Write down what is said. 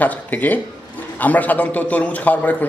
থেকে। আমরা সাধারণত তরমুজ খাওয়ার পরে খোসা।